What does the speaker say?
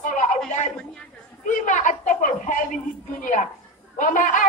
وأولاده فيما أتفوا هذه الدنيا وما.